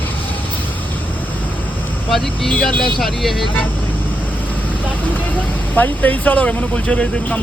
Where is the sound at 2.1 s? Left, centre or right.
Centre.